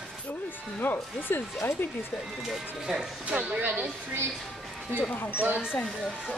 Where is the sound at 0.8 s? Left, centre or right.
Left.